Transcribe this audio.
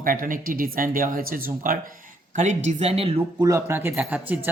Pattern একটি design দেওয়া হয়েছে ঝুমকার। খালি ডিজাইনের লুকগুলো আপনাকে দেখাচ্ছি।